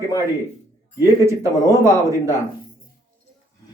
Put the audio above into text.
ಮಾಡಿ ಏಕಚಿತ್ತ ಮನೋಭಾವದಿಂದ.